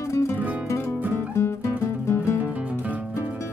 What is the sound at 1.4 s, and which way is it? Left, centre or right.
Music, left.